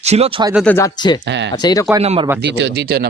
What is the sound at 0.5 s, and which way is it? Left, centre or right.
Speech, centre.